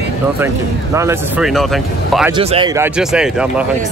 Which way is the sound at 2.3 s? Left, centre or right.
Centre.